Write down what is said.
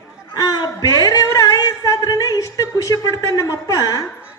ಬೇರೆಯವರು IAS ಆದ್ರೇನೆ ಇಷ್ಟು ಖುಷಿ ಪಡ್ತಾನೆ ನಮ್ಮಪ್ಪ.